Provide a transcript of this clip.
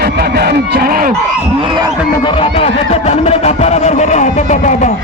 చాలా స్పీడ్ వెళ్తుంది గుర్రం. అబ్బా, కొత్త దాని మీద అప్పారావు గారు గుర్రం. అబ్బా.